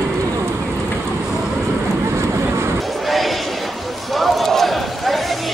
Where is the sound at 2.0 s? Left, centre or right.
Right.